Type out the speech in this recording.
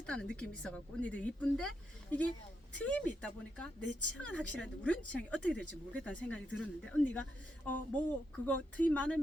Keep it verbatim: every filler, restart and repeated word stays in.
다는 느낌이 있어갖고 언니들 이쁜데 이게 트임이 있다 보니까 내 취향은 확실한데 우리 언니 취향이 어떻게 될지 모르겠다는 생각이 들었는데 언니가 어 뭐 그거 트임 많으면.